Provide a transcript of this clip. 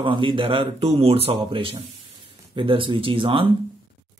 Only there are two modes of operation, whether switch is on.